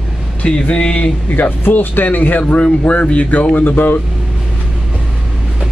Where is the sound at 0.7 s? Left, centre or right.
Left.